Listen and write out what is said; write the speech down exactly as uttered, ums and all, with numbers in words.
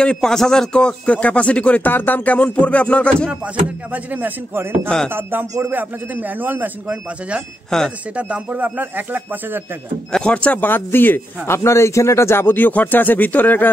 আমি পাঁচ হাজার ক্যাপাসিটি করি, তার দাম কেমন পড়বে আপনার কাছে? পাঁচ হাজার ক্যাপাসিটি মেশিন করেন, তার দাম পড়বে আপনার যদি ম্যানুয়াল মেশিন করেন পাঁচ হাজার, সেটার দাম পড়বে আপনার এক লাখ পাঁচ হাজার টাকা। খরচা বাদ দিয়ে আপনার এইখানে একটা যাবতীয় খরচা আছে, ভিতরে একটা।